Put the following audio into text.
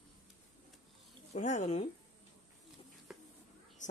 କୋଉଠା ଗନୁ?